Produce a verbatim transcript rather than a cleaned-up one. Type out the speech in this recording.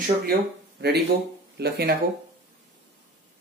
Screenshot લ્યો, ready go, લખી નાખો.